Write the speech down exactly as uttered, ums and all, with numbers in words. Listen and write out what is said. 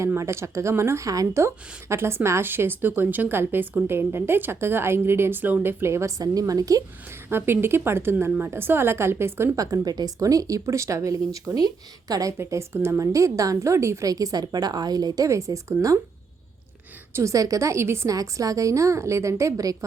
అనమాట. చక్కగా మనం హ్యాండ్తో అట్లా స్మాష్ చేస్తూ కొంచెం కలిపేసుకుంటే ఏంటంటే చక్కగా ఆ ఇంగ్రీడియంట్స్లో ఉండే ఫ్లేవర్స్ అన్నీ మనకి పిండికి పడుతుందన్నమాట. సో అలా కలిపేసుకొని పక్కన పెట్టేసుకొని ఇప్పుడు స్టవ్ వెలిగించుకొని కడాయి పెట్టేసుకుందామండి. దాంట్లో డీప్ ఫ్రైకి సరిపడా ఆయిల్ అయితే వేసేసుకుందాం. చూసారు కదా, ఇవి స్నాక్స్ లాగైనా లేదంటే బ్రేక్ఫాస్ట్.